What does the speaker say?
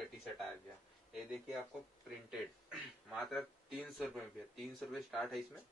T shirt आया भैया, ये देखिए आपको प्रिंटेड मात्र 300 रुपये में भैया, 300 रुपये स्टार्ट है इसमें।